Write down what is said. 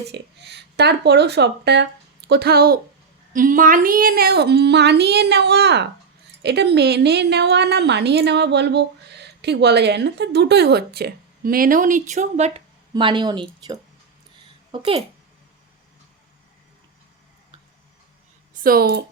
তারপরেও সবটা কোথাও মানিয়ে নেওয়া, এটা মেনে নেওয়া না মানিয়ে নেওয়া বলবো ঠিক বলা যায় না, তো দুটোই হচ্ছে, মেনেও নিচ্ছ বাট মানিয়েও নিচ্ছ। ওকে, সো।